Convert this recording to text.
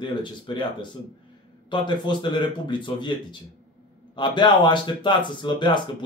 De ele, ce speriate sunt. Toate fostele republici sovietice. Abia au așteptat să slăbească.